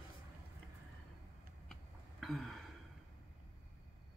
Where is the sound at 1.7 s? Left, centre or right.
Centre.